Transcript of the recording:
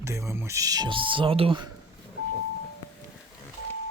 Дивимось ще ззаду.